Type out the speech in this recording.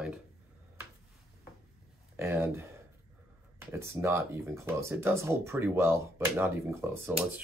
And it's not even close. It does hold pretty well, but not even close. So let's